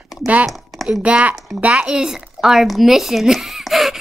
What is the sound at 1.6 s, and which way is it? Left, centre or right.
A woman's voice, centre.